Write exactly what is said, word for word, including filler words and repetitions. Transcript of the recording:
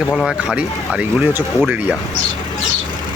বলা হয় খাঁড়ি, আর এগুলি হচ্ছে কোর এরিয়া।